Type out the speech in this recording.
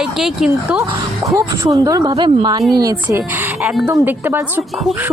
কিন্তু খুব সুন্দরভাবে মানিয়েছে, একদম দেখতে পাচ্ছ খুব।